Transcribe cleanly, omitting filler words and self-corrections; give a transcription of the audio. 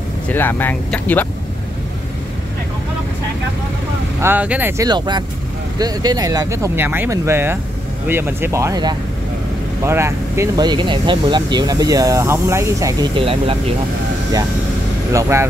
Sẽ là mang chắc như bắp. Cái này sẽ lột ra anh. Cái này là cái thùng nhà máy mình về á. Bây giờ mình sẽ bỏ này ra. Bỏ ra. Bởi vì cái này thêm 15 triệu nè, bây giờ không lấy cái sàn thì trừ lại 15 triệu thôi. Dạ. Lột ra.